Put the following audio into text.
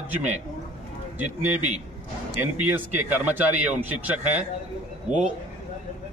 राज्य में जितने भी एनपीएस के कर्मचारी एवं शिक्षक हैं, वो।